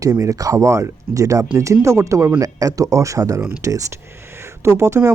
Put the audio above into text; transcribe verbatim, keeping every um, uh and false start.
আইটেমের খাবার, যেটা আপনি চিন্তা করতে পারবেন না, এত অসাধারণ টেস্ট। তো প্রথমে।